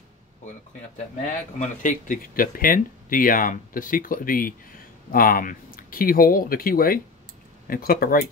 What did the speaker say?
We're going to clean up that mag. I'm going to take the pin, the keyhole, the keyway, and clip it right